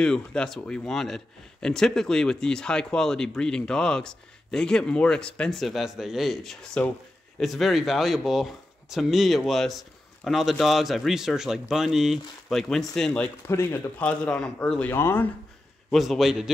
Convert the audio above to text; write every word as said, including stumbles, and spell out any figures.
That's what we wanted. And typically with these high quality breeding dogs, they get more expensive as they age. So it's very valuable. To me, it was on all the dogs I've researched, like Bunny, like Winston, like putting a deposit on them early on was the way to do.